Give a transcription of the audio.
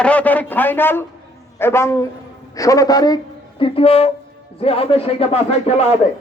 18 তারিখ ফাইনাল এবং 16 তারিখ তৃতীয় যে হবে সেইটা বাছাই খেলা হবে।